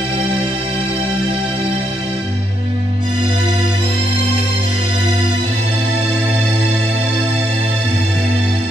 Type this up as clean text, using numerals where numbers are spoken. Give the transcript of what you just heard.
(no speech)